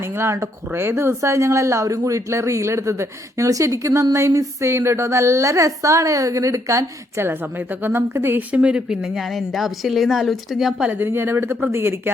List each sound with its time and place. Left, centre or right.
0.0 s a woman's voice: right
8.4 s speech: centre
10.8 s speech: right